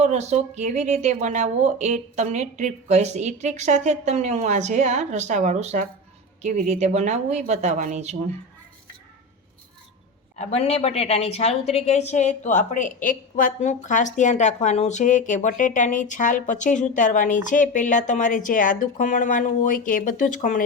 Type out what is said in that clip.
રસો કેવી રીતે બનાવવો એ તમને ટ્રીક કહીશ. એ ટ્રીક સાથે જ તમને હું આજે આ રસાવાળું શાક કેવી રીતે બનાવવું એ બતાવવાની છું. આ બંને બટેટાની છાલ ઉતરી ગઈ છે, તો આપણે એક વાતનું ખાસ ધ્યાન રાખવાનું છે કે બટેટાની છાલ પછી જ ઉતારવાની છે. પહેલાં તમારે જે આદું ખમણવાનું હોય કે એ બધું જ ખમણી.